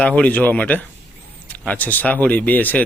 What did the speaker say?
સાહુડી જોવા માટે. આ છે સાહુડી, બે છે.